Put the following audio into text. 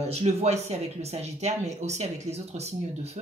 Je le vois ici avec le Sagittaire, mais aussi avec les autres signes de feu.